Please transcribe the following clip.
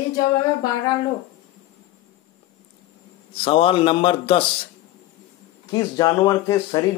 सही जवाब है बारह लोग। सवाल नंबर 10, किस जानवर के शरीर